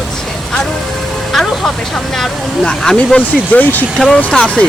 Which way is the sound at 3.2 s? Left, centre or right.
Left.